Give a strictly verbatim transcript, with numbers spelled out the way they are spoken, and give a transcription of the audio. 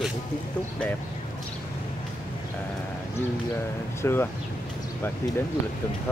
Được cái kiến trúc đẹp à, như xưa. Và khi đến du lịch Cần Thơ.